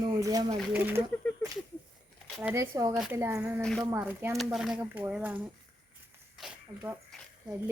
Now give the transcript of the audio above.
ഊരിയാൽ മതിയെന്ന് വളരെ ശോകത്തിലാണ്. എന്തോ മറിക്കാമെന്നും പറഞ്ഞൊക്കെ പോയതാണ്. അപ്പോൾ വലിയ.